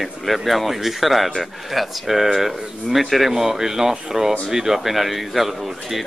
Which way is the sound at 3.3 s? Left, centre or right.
Centre.